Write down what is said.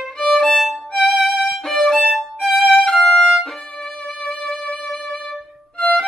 (no speech)